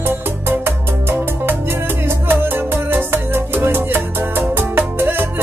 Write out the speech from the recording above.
Tiene una historia parecida que va llena de.